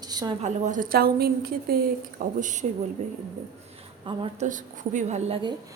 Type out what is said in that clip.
সময় ভালোবাসো চাউমিন খেতে অবশ্যই বলবে কিন্তু। আমার তো খুবই ভাল লাগে।